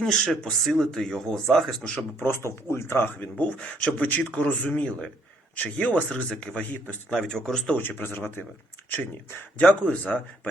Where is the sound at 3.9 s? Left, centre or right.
Left.